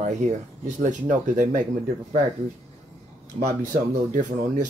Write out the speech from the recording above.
Right here, just to let you know, because they make them in different factories. Might be something a little different on this.